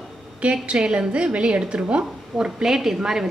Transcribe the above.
Cake ட்ரேலேருந்து வெளியே எடுத்துருவோம். ஒரு பிளேட் இது மாதிரி.